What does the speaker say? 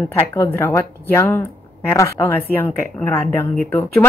Tackle jerawat yang merah, tau gak sih, yang kayak ngeradang gitu. Cuma